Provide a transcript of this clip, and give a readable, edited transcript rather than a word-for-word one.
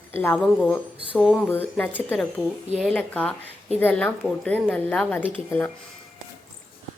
லவங்கம், சோம்பு, நட்சத்திரப்பூ, ஏலக்காய் இதெல்லாம் போட்டு நல்லா வதக்கிக்கலாம்.